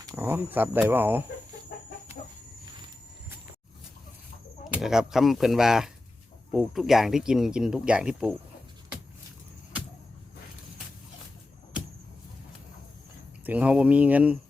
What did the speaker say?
อ๋อสับได้บ่อ๋อ นี่นะครับคำเพิ่นว่า ปลูกทุกอย่างที่กินกินทุกอย่างที่ปลูก ถึงเขาบ่มีเงิน